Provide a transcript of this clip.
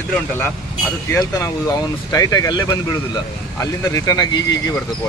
ಇದ್ರೆ ಉಂಟಲ್ಲ, ಅದು ತೇಲ್ತಾ ನಾವು ಅವನು ಸ್ಟ್ರೈಟ್ ಆಗಿ ಅಲ್ಲೇ ಬಂದು ಬೀಳುದಿಲ್ಲ, ಅಲ್ಲಿಂದ ರಿಟರ್ನ್ ಆಗಿ ಹೀಗೆ ಹೀಗೆ ಬರ್ತದೆ.